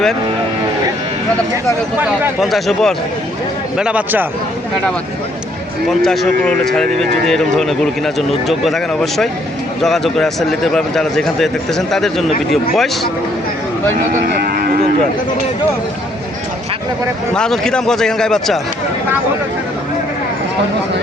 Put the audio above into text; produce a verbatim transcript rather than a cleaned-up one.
পঞ্চাশ উপর। বেটা বাচ্চা, পঞ্চাশ উপর হলে ছাড়ে দিবে। যদি এরকম ধরনের গরু কেনার জন্য উদ্যোগ্য থাকেন অবশ্যই যোগাযোগ করে আসলে নিতে পারবেন। যারা যেখান থেকে দেখতেছেন তাদের জন্য ভিডিও। বয়স নতুন জোয়ান। মহাজন কি দাম কত এখান গাই বাচ্চা?